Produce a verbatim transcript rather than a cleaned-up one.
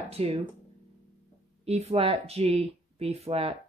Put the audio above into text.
Two, E flat, G, B flat,